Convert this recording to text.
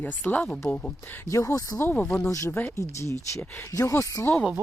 Слава Богу! Його слово, воно живе і діюче. Його слово.